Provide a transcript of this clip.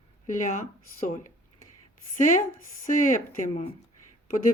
Ля, соль. Це септима.